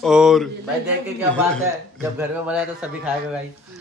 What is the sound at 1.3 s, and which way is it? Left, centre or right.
A man's voice, centre.